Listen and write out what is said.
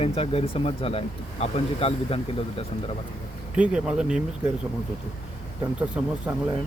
यांचा गैरसमज झाला आहे, आपण जे काल विधान केलं होतं त्या संदर्भात. ठीक आहे, माझा नेहमीच गैरसमज होतो. त्यांचा समज चांगला आहे.